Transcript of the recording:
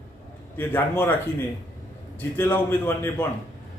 તે ધ્યાનમાં રાખીને જીતેલા ઉમેદવારને પણ.